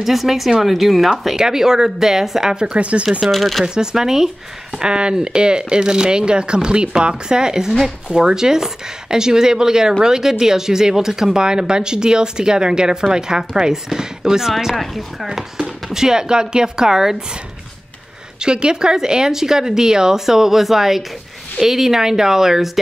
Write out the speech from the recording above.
It just makes me want to do nothing. Gabby ordered this after Christmas with some of her Christmas money, and it is a manga complete box set. Isn't it gorgeous? And she was able to get a really good deal. She was able to combine a bunch of deals together and get it for like half price. It was No, I got gift cards. She got gift cards. She got gift cards and she got a deal. So it was like $89.